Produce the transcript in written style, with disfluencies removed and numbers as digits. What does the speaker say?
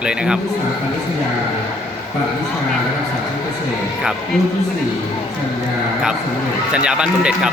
เลยนะครับ รุ่นที่สามปณิชยาปณิชานะครับสาธิตเกษตร ครับ รุ่นที่สี่ชัญญา ครับ สมเด็จ สัญญาบ้านสมเด็จครับ